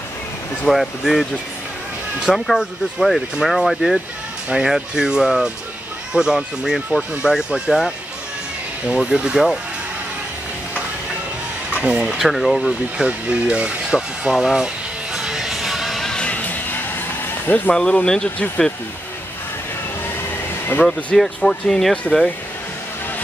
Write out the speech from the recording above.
This is what I have to do. Just some cars are this way. The Camaro I did, I had to put on some reinforcement brackets like that, and we're good to go. I don't want to turn it over because the stuff will fall out. Here's my little Ninja 250. I rode the ZX-14 yesterday.